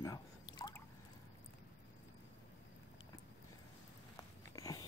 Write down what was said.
Mouth.